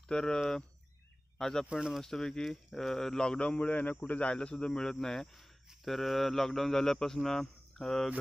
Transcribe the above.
तर आज आपण मस्तपैकी लॉकडाऊनमुळे आहे ना कुठे जायलासुद्धा मिळत नाही. तर लॉकडाऊन झाल्यापासून.